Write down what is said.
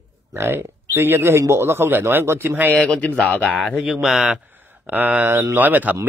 Đấy, tuy nhiên cái hình bộ nó không thể nói con chim hay hay con chim dở cả, thế nhưng mà nói về thẩm mỹ.